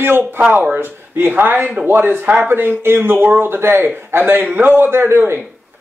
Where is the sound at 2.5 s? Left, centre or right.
Right.